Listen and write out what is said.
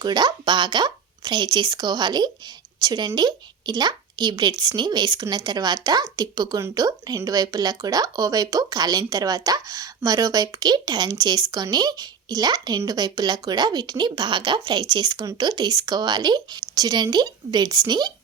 కూడా బాగా ఫ్రై చేసుకోవాలి. చూడండి, ఇలా ఈ బ్రెడ్స్ని వేసుకున్న తర్వాత తిప్పుకుంటూ రెండు వైపులా కూడా ఓవైపు కాలిన తర్వాత మరోవైపుకి టర్న్ చేసుకొని ఇలా రెండు వైపులా కూడా వీటిని బాగా ఫ్రై చేసుకుంటూ తీసుకోవాలి. చూడండి, బ్రెడ్స్ని.